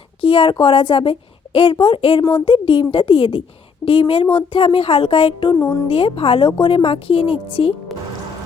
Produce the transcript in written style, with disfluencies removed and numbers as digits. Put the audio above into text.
কি আর করা যাবে। এরপর এর মধ্যে ডিমটা দিয়ে দিই। ডিমের মধ্যে আমি হালকা একটু নুন দিয়ে ভালো করে মাখিয়ে নিচ্ছি।